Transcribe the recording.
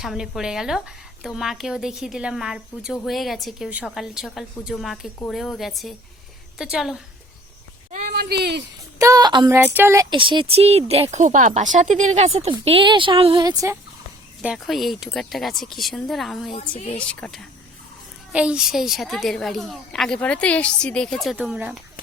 সামনে পড়ে গেল। তো মাকেও দেখিয়ে দিলাম, মার পুজো হয়ে গেছে, কেউ সকাল সকাল পুজো মাকে করেও গেছে। তো চলো, তো আমরা চলে এসেছি। দেখো বাবা, সাথীদের গাছে তো বেশ আম হয়েছে। দেখো এইটুকু একটা গাছে কি সুন্দর আম হয়েছে, বেশ কটা। এই সেই সাথীদের বাড়ি, আগে পরে তো এসছি, দেখেছো তোমরা।